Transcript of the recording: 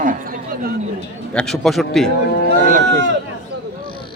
165।